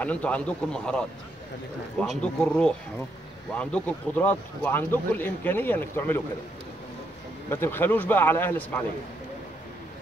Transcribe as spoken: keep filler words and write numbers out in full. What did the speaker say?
يعني انتوا عندكم المهارات وعندكم الروح وعندكم القدرات وعندكم الإمكانية انك تعملوا كده. ما تبخلوش بقى على أهل اسماعيليه.